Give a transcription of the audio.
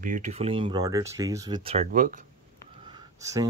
Beautifully embroidered sleeves with threadwork. Same.